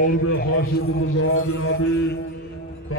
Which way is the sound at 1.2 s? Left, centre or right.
Left.